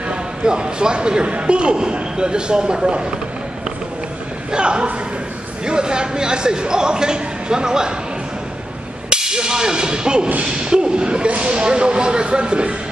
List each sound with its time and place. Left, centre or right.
0.1 s a man's voice: right
4.5 s a man's voice: right
9.1 s a man's voice: centre